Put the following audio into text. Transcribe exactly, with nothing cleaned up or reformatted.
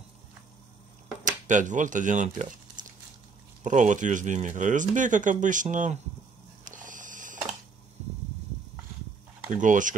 пять вольт, один ампер. Провод ю эс би, микро ю эс би, как обычно. Иголочка.